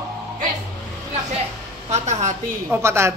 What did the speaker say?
Guys, ini lagi patah hati. Oh, patah hati.